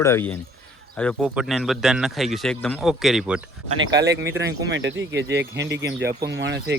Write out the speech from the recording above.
ખવડાવીએ ને. હવે પોપટને ને બધાને નખાઈ ગયું છે, એકદમ ઓકે રિપોર્ટ. અને કાલે એક મિત્રની કોમેન્ટ હતી કે જે એક હેન્ડીકેમ, જે અપંગ માણસ છે.